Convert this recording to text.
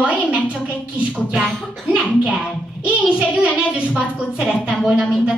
Én meg csak egy kiskutyát. Nem kell. Én is egy olyan ezüst mackót szerettem volna, mint a